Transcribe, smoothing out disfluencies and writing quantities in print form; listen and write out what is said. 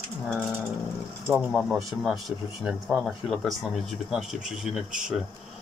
W domu mamy 18,2, na chwilę obecną jest 19,3.